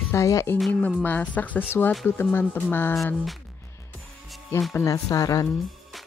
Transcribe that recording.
Saya ingin memasak sesuatu teman-teman. Yang penasaran?